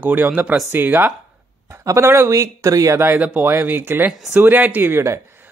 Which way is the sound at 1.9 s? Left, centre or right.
Right.